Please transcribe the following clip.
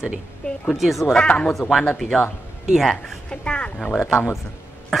这里，估计是我的大拇指弯的比较厉害。太大了。我的大拇指。